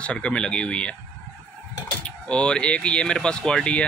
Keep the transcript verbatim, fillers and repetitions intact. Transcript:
Circle में लगी हुई है। और एक ये मेरे पास क्वालिटी है।